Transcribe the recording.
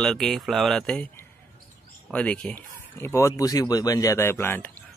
Colour के flower आते हैं। और देखिए ये बहुत बुशी बन जाता है प्लांट।